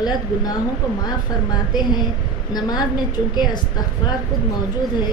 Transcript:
गलत गुनाहों को माफ़ फरमाते हैं। नमाज में चूँकि इस्तग़फ़ार खुद मौजूद है।